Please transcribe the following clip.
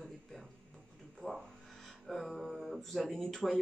Allez perdre beaucoup de poids. Vous allez nettoyer.